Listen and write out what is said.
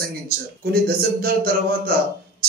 ప్రసంగించారు. కొన్ని దశాబ్దాల తర్వాత.